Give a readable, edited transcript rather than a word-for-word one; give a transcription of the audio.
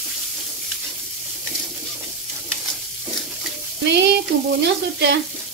Ini bumbunya sudah